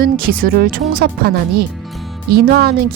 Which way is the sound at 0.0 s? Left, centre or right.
Right.